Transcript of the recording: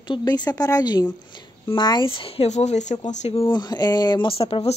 Tudo bem separadinho. Mas eu vou ver se eu consigo mostrar pra vocês.